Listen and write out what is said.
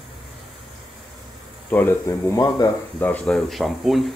Туалетная бумага, даже дают шампунь.